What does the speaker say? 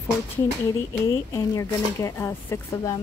$14.88, and you're gonna get 6 of them.